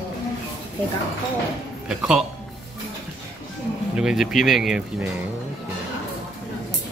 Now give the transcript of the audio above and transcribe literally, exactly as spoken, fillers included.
배가 커. 배 커. 이건 이제 비냉이에요, 비냉. 비냉.